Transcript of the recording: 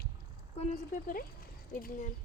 कोणाचं पेपर आहे? विज्ञान.